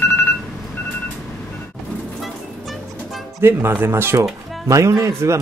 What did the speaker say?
で混ぜましょう。マヨネーズは